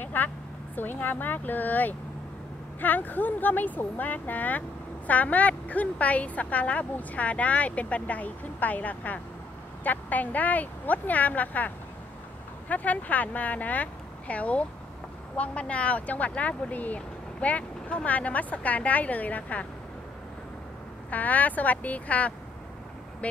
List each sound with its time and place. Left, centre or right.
0.0 s a sound: left
0.7 s speech: left
21.1 s speech: centre